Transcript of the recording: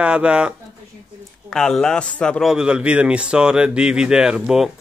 All'asta proprio dal Vitamin Store di Viterbo.